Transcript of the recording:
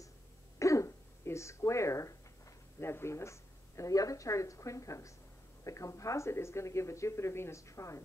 Is square that Venus, and in the other chart it's quincunx. The composite is going to give a Jupiter-Venus trine.